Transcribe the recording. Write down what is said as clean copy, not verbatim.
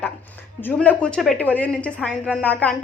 జూమ్లో కూర్చోబెట్టి ఉదయం నుంచి సాయంత్రం దాకా. అంటే.